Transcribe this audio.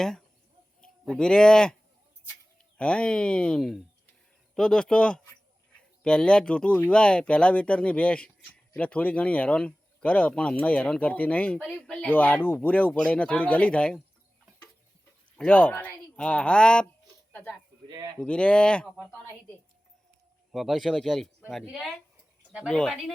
ઊભી રે. હેમ. તો દોસ્તો, પહેલાં જોટું વિવાય, પહેલાં વેતરની ભેંસ એટલે થોડી ઘણી હેરાન કરે, પણ અમને હેરાન કરતી નહીં. જો આડું ઊભું રહેવું પડે એને થોડી ગલી થાય. લ્યો, હા હા, ઊભી રે. વાપર છે બચારી ગાડી. જો.